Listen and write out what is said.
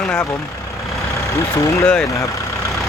นะครับผม สูงๆเลยนะครับ